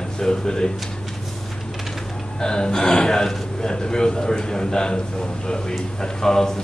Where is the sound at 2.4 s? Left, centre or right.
Left.